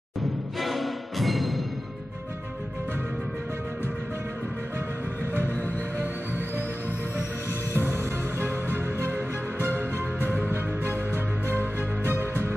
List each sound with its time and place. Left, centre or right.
0.6 s music: centre
7.8 s music: right